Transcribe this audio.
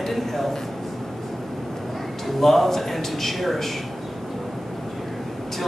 In health, to love and to cherish, till